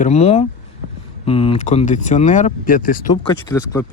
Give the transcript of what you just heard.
Кермо, кондиціонер, п'ятиступка, 4.